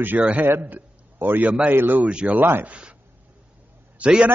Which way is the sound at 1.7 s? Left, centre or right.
Right.